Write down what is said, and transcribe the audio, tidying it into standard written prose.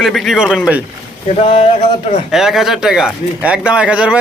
বিক্রি করবেন ভাই? এটা 1000 টাকা। 1000 টাকা, একদম 1000 ভাই।